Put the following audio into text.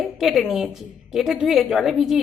কেটে নিয়েছি। কেটে ধুয়ে জলে ভিজিয়ে।